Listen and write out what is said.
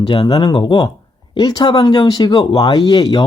존재한다는 거고, 1차 방정식의 y의